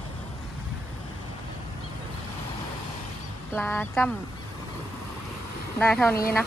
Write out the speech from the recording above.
ปลาจ้ำ ได้เท่านี้นะ